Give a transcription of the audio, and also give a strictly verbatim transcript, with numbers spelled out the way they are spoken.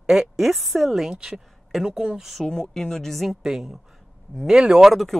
É excelente é no consumo e no desempenho. Melhor do que o